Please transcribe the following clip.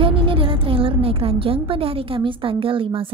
Dan ini adalah trailer Naik Ranjang pada hari Kamis tanggal 5